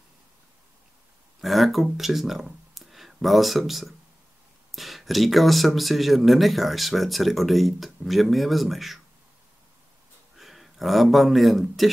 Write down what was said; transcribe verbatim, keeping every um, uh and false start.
A Jákob přiznal: Bál jsem se. Říkal jsem si, že nenecháš své dcery odejít, že mi je vezmeš. Lában jen těžce.